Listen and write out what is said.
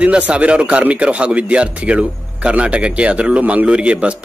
ಸಾವಿರಾರು ಕಾರ್ಮಿಕರು ಹಾಗೂ ವಿದ್ಯಾರ್ಥಿಗಳು ಕರ್ನಾಟಕಕ್ಕೆ, ಅದರಲ್ಲೂ ಮಂಗಳೂರಿಗೆ ಬಸ್.